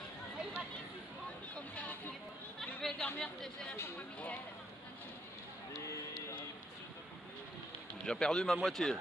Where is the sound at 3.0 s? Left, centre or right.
Left.